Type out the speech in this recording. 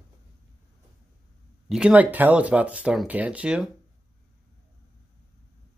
You can like tell it's about to storm, can't you?